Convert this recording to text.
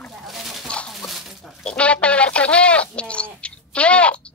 Dia keluarganya dia.